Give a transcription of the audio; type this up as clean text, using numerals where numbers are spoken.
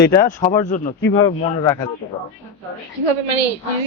এটা সবার জন্য কিভাবে মনে রাখা যেতে পারে? কিভাবে মানে?